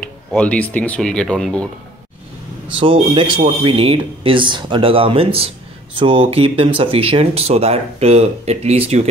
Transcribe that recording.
All these things you'll get on board. So next what we need is undergarments. So keep them sufficient so that at least you